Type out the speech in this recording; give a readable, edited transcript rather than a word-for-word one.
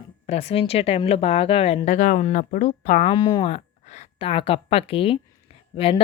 ప్రసవించే టైంలో బాగా ఎండగా ఉన్నప్పుడు పాము ఆ కప్పకి ఎండ.